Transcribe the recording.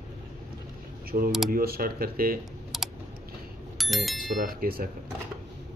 चलो video start करते हैं। सुराख कैसा करते।